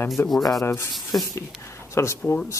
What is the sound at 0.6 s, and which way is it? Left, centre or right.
Speech, left.